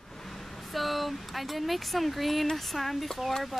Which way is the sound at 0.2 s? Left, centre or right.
Centre.